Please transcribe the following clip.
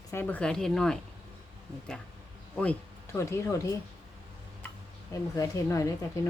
ใส่มะเขือเทศน้อย นี่จ้ะ โอ้ย โทษที โทษที ใส่มะเขือเทศน้อยเลยจ้ะพี่น้อง